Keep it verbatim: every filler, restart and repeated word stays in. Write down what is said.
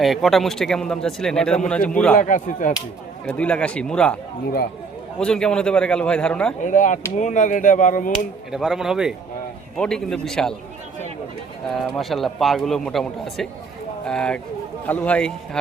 এ, কটা মুষ্টে কেমন দাম চাচ্ছিলেন? এটা মনে হচ্ছে মুরা। লাখ আশি চাচ্ছি। এটা দুই লাখ আশি মুরা। মুরা। ওজন কেমন হতে পারে কালু ভাই ধারণা? এটা আট মন আর এটা বারো মন। এটা বারো মন হবে। হ্যাঁ। বডি কিন্তু বিশাল, মাশাল্লাহ, পা গুলো মোটা মোটা আছে। আহ, কালু ভাই।